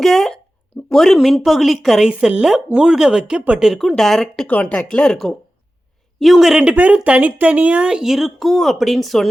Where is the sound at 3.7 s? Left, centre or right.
Centre.